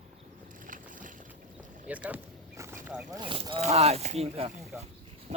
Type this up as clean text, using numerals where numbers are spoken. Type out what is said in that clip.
Jest karp? Tak, no nie. Aj, świnka. Świnka.